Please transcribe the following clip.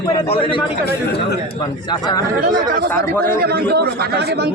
তারপরে।